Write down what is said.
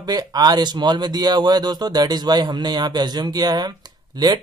पे are small में दिया हुआ है दोस्तों, that is why हमने यहाँ पे अज्यूम किया है। लेट।